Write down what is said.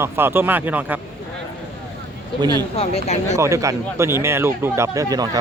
ฝ้าวโทรมาพี่น้องครับ มื้อนี้ ของเดียวกัน ของเดียวกันตัวนี้แม่ลูกลูกดับเด้อพี่น้องครับ